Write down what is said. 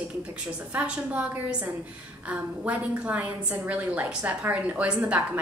Taking pictures of fashion bloggers and wedding clients, and really liked that part, and always in the back of my